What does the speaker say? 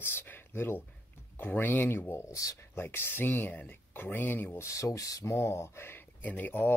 Little granules, like sand, granules so small, and they all